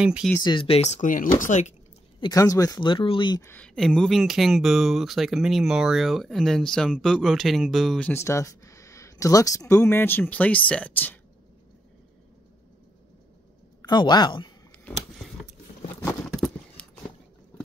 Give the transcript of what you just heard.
Pieces basically, and it looks like it comes with literally a moving King Boo, looks like a mini Mario, and then some boot rotating Boos and stuff. Deluxe Boo Mansion playset. Oh wow.